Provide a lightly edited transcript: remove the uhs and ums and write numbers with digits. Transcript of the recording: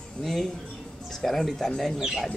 Ini sekarang ditandain sama Pak.